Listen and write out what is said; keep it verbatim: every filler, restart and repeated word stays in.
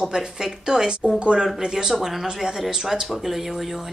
Perfecto, es un color precioso. Bueno, no os voy a hacer el swatch porque lo llevo yo en